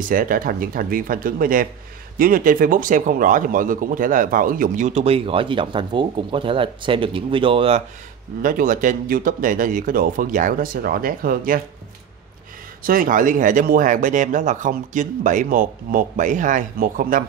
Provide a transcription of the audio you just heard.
Sẽ trở thành những thành viên fan cứng bên em. Nếu như trên Facebook xem không rõ thì mọi người cũng có thể là vào ứng dụng YouTube gõ Di động Thành Phú cũng có thể là xem được những video. Nói chung là trên YouTube này thì cái độ phân giải của nó sẽ rõ nét hơn nha. Số điện thoại liên hệ để mua hàng bên em đó là 0971 172 105.